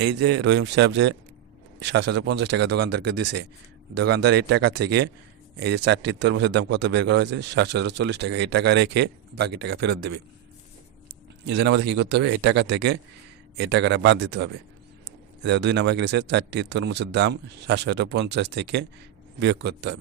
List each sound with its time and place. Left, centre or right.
0.2 s a man's voice: right
11.4 s a man's voice: right